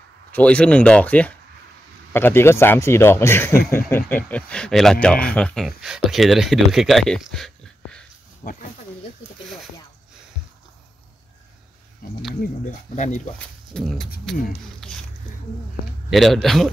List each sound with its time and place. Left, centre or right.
0.3 s speech: centre
8.4 s speech: left
12.0 s speech: left
13.7 s speech: centre
14.8 s a sound: centre
16.1 s speech: centre